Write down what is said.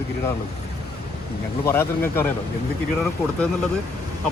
കിരീടമാണുള്ളത്. ഞങ്ങൾ പറയാത്ത നിങ്ങൾക്കറിയാലോ എന്ത് കിരീടമാണ് കൊടുത്തതെന്നുള്ളത്.